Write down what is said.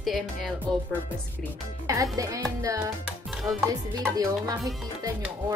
ml all-purpose cream. At the end of this video, makikita nyo or